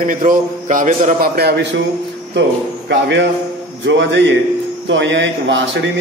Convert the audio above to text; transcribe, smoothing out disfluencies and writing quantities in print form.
મિત્રો, કાવ્ય તરફ આપણે આવીશું. તો કાવ્ય જોવા જઈએ તો અહીંયા એક વાંસળીની